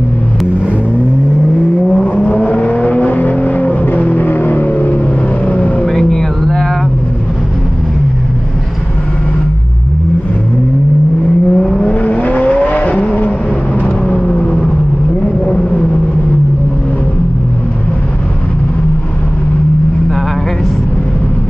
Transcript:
Making a left. Nice.